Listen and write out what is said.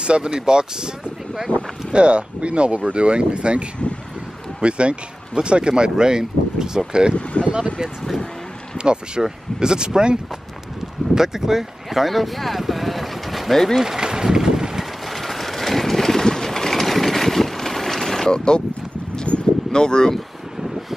70 bucks. That was pretty quick. Yeah, we know what we're doing, we think. We think. Looks like it might rain, which is okay. I love a good spring rain. Oh, for sure. Is it spring? Technically? Kind of? Yeah, but... Maybe? Oh. No room.